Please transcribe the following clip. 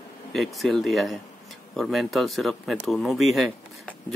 एक सील दिया है और मेंथॉल सिरप में दोनों भी है।